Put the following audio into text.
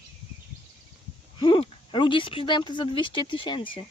Ludzie sprzedają to za 200 tysięcy.